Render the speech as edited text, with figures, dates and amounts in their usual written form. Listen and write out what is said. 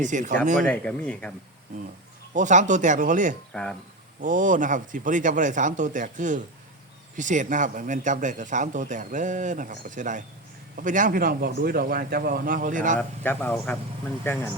พิเศษเขา จับ หนึ่ง บ่ได้ก็มีครับ โอ้สามตัวแตกเลยพอลี่ ครับ โอ้นะครับที่พอลี่จับได้สามตัวแตกคือพิเศษนะครับแม่นจับได้ก็สามตัวแตกเด้อนะครับก็เสียดายเอาเป็นยังพี่น้องบอกดูดอกว่าให้จับเอาเนาะพอลี่เนาะ ครับจับเอาครับ มันจังอัน